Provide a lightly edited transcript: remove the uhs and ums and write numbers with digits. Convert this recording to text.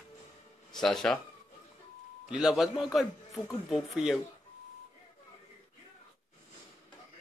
Sasha? Lila, wat maak hy fucking bok vir jou?